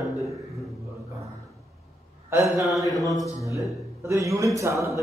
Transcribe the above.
രണ്ട് ഇത് കാണുന്നുണ്ട്. അതെന്തിനാണ് ഇടുന്നതെന്ന് വെച്ച് കഴിഞ്ഞാൽ അതൊരു യൂണിറ്റ്സ് ആണ്.